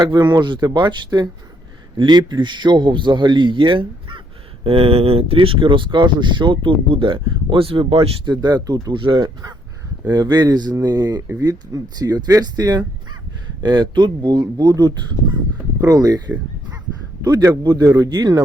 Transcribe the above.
Як ви можете бачити, ліплю, з чого взагалі є. Трішки розкажу, що тут буде. Ось ви бачите, де тут вже вирізані від ці отверстия. Тут будуть кролихи. Тут як буде родільна.